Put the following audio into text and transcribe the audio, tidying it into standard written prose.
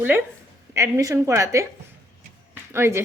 স্কুলে অ্যাডমিশন করাতে। ওই যে।